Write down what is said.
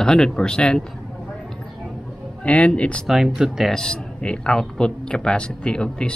100%, and it's time to test the output capacity of this